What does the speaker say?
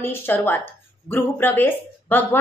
શરૂઆત ગૃહ પ્રવેશ ભગવાન.